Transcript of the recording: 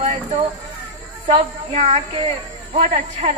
है, तो सब यहाँ आके बहुत अच्छा।